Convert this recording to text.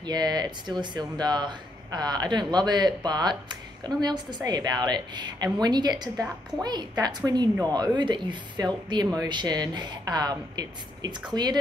Yeah, it's still a cylinder. I don't love it, but got nothing else to say about it. And when you get to that point, that's when you know that you've felt the emotion. It's cleared.